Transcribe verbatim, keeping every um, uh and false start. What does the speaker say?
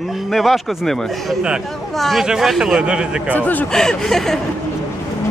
Не важко з ними? Так, дуже весело і дуже цікаво. Це дуже круто.